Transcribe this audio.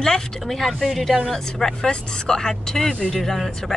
Left and we had Voodoo Donuts for breakfast. Scott had 2 Voodoo Donuts for breakfast.